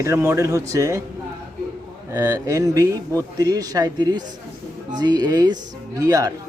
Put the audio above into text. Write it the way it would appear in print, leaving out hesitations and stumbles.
এটার মডেল হচ্ছে NV3237GHVR।